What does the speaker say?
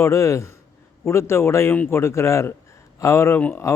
உடுத்த உடையும் கொடுக்கிறார். அவரும்.